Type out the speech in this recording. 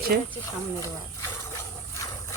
এটা হচ্ছে সামনের বার।